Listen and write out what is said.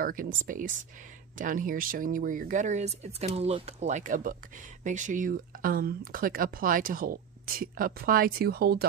Darkened space down here showing you where your gutter is. It's going to look like a book. Make sure you click apply to whole.